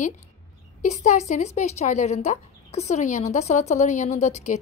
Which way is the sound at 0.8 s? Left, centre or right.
Left.